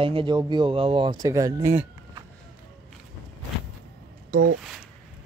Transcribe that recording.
जो भी होगा वो आपसे कर लेंगे। तो।